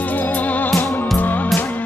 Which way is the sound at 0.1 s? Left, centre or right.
Left.